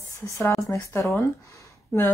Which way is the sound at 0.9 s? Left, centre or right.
Left.